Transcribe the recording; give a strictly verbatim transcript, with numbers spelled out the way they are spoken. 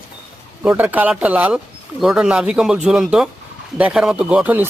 গরুটার কালারটা লাল, গরুটার নাভি কম্বল ঝুলন্ত, দেখার মতো গঠন।